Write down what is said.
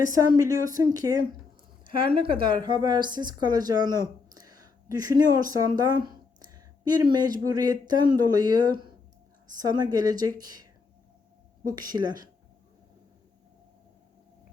Ve sen biliyorsun ki her ne kadar habersiz kalacağını düşünüyorsan da bir mecburiyetten dolayı sana gelecek bu kişiler.